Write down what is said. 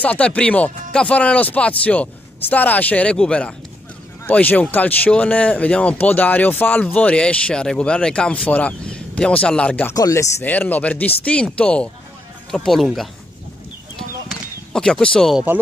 Salta il primo, Canfora nello spazio, Starace recupera. Poi c'è un calcione, vediamo un po' Dario Falvo, riesce a recuperare Canfora. Vediamo se allarga con l'esterno per Distinto. Troppo lunga. Occhio a questo pallone.